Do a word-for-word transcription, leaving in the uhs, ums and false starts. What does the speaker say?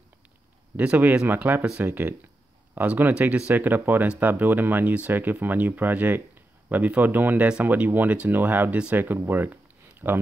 This over here is my clapper circuit. I was gonna take this circuit apart and start building my new circuit for my new project, but before doing that, somebody wanted to know how this circuit worked. Um,